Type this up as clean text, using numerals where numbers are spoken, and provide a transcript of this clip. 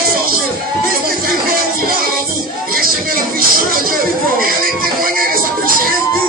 Recevez la puissance de Dieu et allez témoigner de sa puissance.